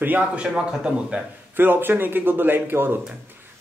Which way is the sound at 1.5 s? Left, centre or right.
Right.